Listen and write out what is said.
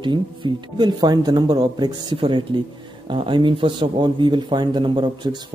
feet. We will find the number of bricks separately. First of all, we will find the number of bricks.